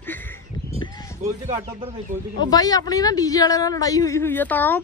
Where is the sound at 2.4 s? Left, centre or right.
Centre.